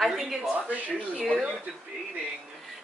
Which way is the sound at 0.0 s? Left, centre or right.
Centre.